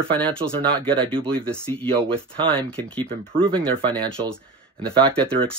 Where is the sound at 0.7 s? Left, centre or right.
Centre.